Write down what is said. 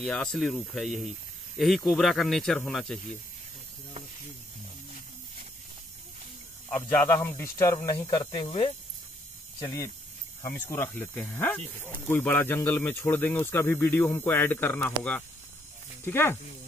ये असली रूप है, यही कोबरा का नेचर होना चाहिए। अब ज्यादा हम डिस्टर्ब नहीं करते हुए चलिए हम इसको रख लेते हैं, हाँ? कोई बड़ा जंगल में छोड़ देंगे, उसका भी वीडियो हमको ऐड करना होगा, ठीक है।